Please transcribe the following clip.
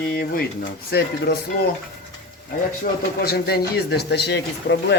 І видно, все підросло. А якщо то кожен день їздиш, та ще якісь проблеми.